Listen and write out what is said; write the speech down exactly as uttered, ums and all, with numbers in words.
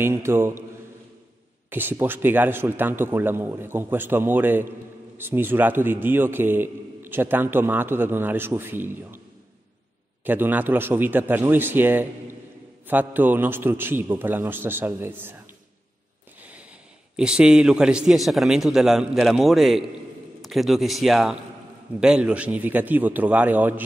Che si può spiegare soltanto con l'amore, con questo amore smisurato di Dio che ci ha tanto amato da donare suo figlio, che ha donato la sua vita per noi e si è fatto nostro cibo per la nostra salvezza. E se l'Eucaristia è il sacramento della, dell'amore, credo che sia bello, significativo trovare oggi